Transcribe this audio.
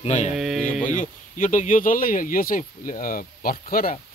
नयाँ। यो जसले यो चाहिँ भर्खर।